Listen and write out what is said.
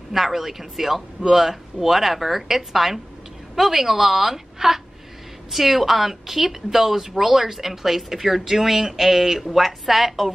Not really conceal, blah, whatever, it's fine. Moving along, to keep those rollers in place if you're doing a wet set over.